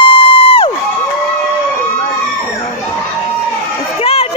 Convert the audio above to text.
Let's go,